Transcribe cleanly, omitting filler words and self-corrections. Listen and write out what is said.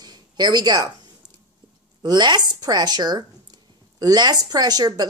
Here we go. Less pressure, less pressure, but